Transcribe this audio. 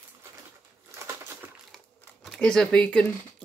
Is a vegan.